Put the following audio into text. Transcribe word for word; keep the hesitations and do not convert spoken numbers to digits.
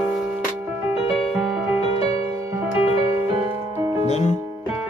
Then.